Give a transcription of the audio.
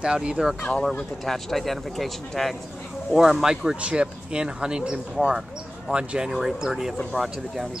Without either a collar with attached identification tags or a microchip in Huntington Park on January 30th and brought to the Downey.